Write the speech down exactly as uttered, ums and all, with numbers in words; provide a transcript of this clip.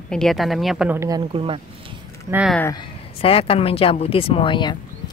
Media tanamnya penuh dengan gulma. Nah, saya akan mencabuti semuanya.